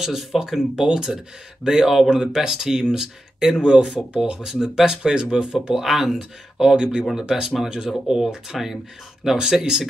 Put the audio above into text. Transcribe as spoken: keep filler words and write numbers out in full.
Has fucking bolted. They are one of the best teams in world football, with some of the best players in world football and arguably one of the best managers of all time. Now, City